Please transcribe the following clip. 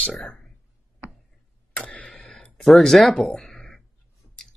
For example,